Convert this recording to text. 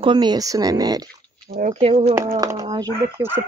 Começo, né, Mary? É o que a ajuda que eu.